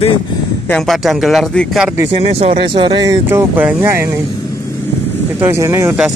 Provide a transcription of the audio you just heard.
Yang pada gelar tikar di sini sore-sore itu banyak ini. Itu sini udah.